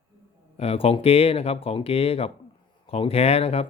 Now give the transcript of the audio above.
ของเก๊นะครับ ของเก๊กับของแท้นะครับ